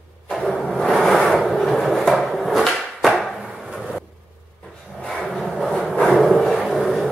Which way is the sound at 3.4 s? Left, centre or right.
Centre.